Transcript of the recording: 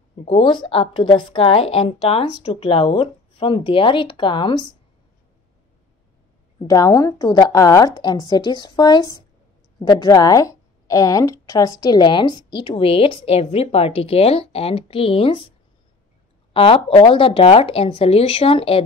Goes up to the sky and turns to cloud. From there it comes down to the earth and satisfies the dry and thirsty lands. It wets every particle and cleans up all the dirt and solution at.